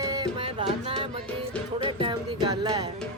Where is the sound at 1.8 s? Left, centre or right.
Centre.